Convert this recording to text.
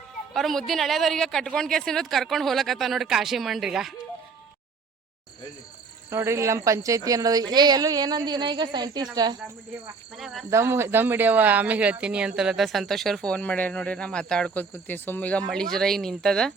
ಅವ್ರ ಮುದ್ದಿನ ಹಳೆದವ್ರಿಗೆ ಕಟ್ಕೊಂಡ್ ಕೇಸಿನದ್ ಕರ್ಕೊಂಡು ಹೋಲಕತ್ತ ನೋಡ್ರಿ ಕಾಶಿ ಮಣ್ರಿಗ. ನೋಡ್ರಿ, ಇಲ್ಲಿ ನಮ್ಮ ಪಂಚಾಯತಿ ಅನ್ನೋದು. ಏ ಎಲ್ಲೋ ಏನಂದ ಏನ ಈಗ ಸೈಂಟಿಸ್ಟ್ ದಮ್ ದಮ್ ಹಿಡಿಯವ, ಆಮೇಲೆ ಹೇಳ್ತೀನಿ ಅಂತಲತ್ತ. ಸಂತೋಷ್ ಅವ್ರು ಫೋನ್ ಮಾಡ್ಯಾರ ನೋಡ್ರಿ. ನಾ ಮಾತಾಡ್ಕೋತ ಕೂತೀನಿ ಸುಮ್ಮ. ಈಗ ಮಳಿ ಜರ ಈಗ ನಿಂತದ.